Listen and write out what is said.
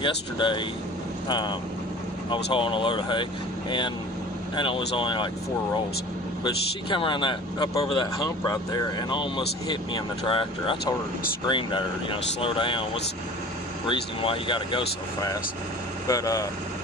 Yesterday, I was hauling a load of hay, and it was only like 4 rolls. But she come around that up over that hump right there and almost hit me in the tractor. I told her and screamed at her, you know, slow down. What's the reason why you got to go so fast? But